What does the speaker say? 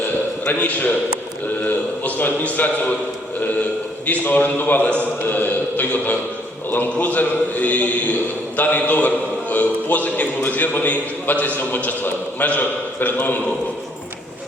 Раніше обласною адміністрацією дійсно орендувалась Toyota Land Cruiser, і даний договір позики був розірваний 27 числа, в межах перед Новим роком.